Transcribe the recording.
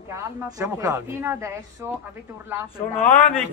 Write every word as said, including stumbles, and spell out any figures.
Siamo Calma, perché calmi. Fino adesso avete urlato. Sono anni.